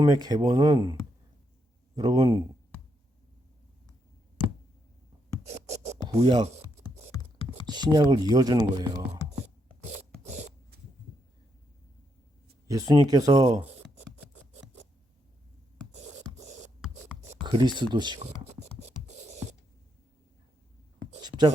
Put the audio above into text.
계보는 여러분 구약, 신약을 이어주는 거예요. 예수님께서 그리스도시고요. 십자가.